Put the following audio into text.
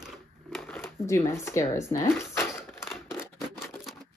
Do mascaras next.